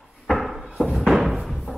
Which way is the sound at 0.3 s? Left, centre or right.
Centre.